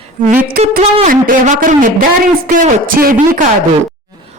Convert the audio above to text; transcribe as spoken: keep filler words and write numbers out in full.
వ్యక్తిత్వం అంటే ఒకరు నిర్ధారిస్తే వచ్చేది కాదు.